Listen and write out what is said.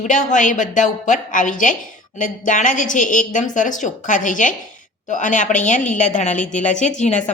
જીવડા હોય એ બધા ઉપર આવી જાય અને દાણા જે છે એ એકદમ સરસ ચોખ્ખા થઈ જાય. તો અને આપણે અહીંયા લીલા ધાણા લીધેલા છે, ઝીણા.